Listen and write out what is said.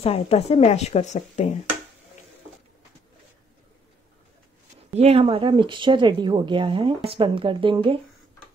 सहायता से मैश कर सकते हैं। ये हमारा मिक्सचर रेडी हो गया है। गैस बंद कर देंगे।